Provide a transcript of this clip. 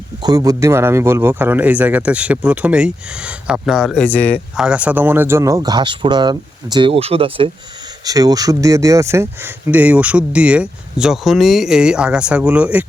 খুবই বুদ্ধিমান আমি বলবো, কারণ এই জায়গাতে সে প্রথমেই আপনার এই যে আগাছা দমনের জন্য ঘাস পোড়ার যে ওষুধ আছে সেই ওষুধ দিয়ে দেওয়া আছে। এই ওষুধ দিয়ে যখনই এই আগাছাগুলো